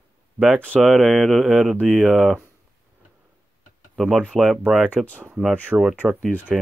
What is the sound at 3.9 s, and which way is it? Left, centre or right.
Speech, centre.